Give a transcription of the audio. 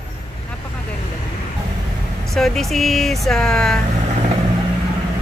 Napakaganda. So this is